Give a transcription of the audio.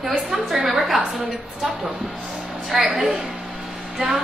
He always comes during my workout, so I don't get to talk to him. All right, ready? Down.